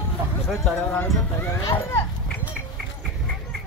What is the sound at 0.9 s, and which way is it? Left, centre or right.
Speech, left.